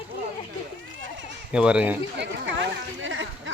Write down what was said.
இங்கே பாருங்க.